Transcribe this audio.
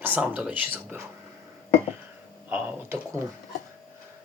Сам, до речі, зробив. А отаку.